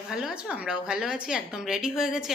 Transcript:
ভালো আছো? আমরাও ভালো আছি। একদম রেডি হয়ে গেছি।